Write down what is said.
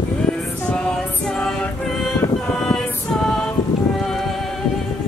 This our sacrifice of praise.